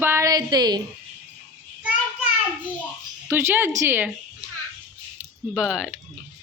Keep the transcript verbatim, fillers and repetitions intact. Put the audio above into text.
बाळ आहे ते. तुझी आजी आहे. बर.